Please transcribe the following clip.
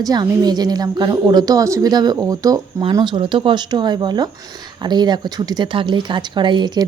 যে আমি মেজে নিলাম, কারণ ওরও তো অসুবিধা হবে, ও তো মানুষ, ওরও তো কষ্ট হয় বলো। আর এই দেখো ছুটিতে থাকলেই কাজ করাই একে।